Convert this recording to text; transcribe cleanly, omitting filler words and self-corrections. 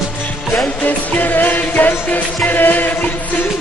Gel tezkere, gel tezkere, bitsin.